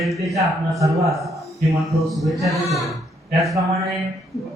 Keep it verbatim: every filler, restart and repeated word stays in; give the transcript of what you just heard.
जयंतीच्या आपणा सर्वांस मी म्हणतो शुभेच्छा देतो. त्याचप्रमाणे.